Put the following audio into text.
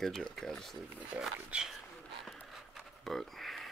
Okay, I'll just leave it in the package. But.